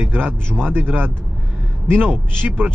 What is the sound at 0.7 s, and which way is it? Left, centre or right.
Speech, right.